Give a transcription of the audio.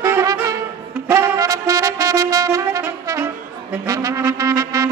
(no speech)